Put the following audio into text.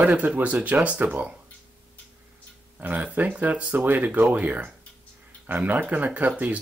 What if it was adjustable? And I think that's the way to go here. I'm not going to cut these